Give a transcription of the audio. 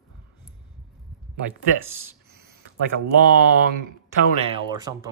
Like this. Like a long toenail or something.